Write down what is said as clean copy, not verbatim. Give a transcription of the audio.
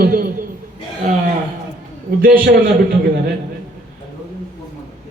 ಉದ್ದೇಶವನ್ನು ಬಿಟ್ಟು ಹೋಗಿದ್ದಾರೆ.